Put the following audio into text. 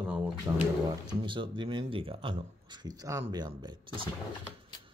84, mi sono dimenticato. Ah no, ho scritto ambi ambetti, sì.